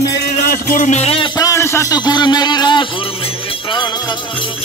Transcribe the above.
मेरी रास, गुर मेरे प्राण सतगुर मेरी रास। गुर मेरे प्राण सतगुर।